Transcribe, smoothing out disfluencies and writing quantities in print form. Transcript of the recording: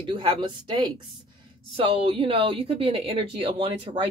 Do have mistakes. So, you know, you could be in the energy of wanting to right